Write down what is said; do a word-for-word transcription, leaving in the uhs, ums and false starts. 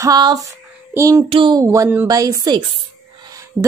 Half into one by six. The